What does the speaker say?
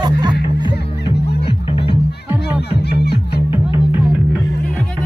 Hơn hơn rồi.